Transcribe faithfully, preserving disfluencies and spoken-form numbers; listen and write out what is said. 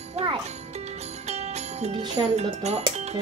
What? Hindi siya luto.